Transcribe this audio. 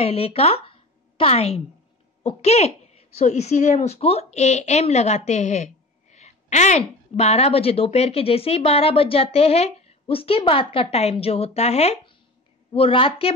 पहले का time. Okay, सो इसीलिए हम उसको AM लगाते हैं। एंड 12 बजे, दोपहर के जैसे ही 12 बज जाते हैं, उसके बाद का टाइम जो होता है वो रात के।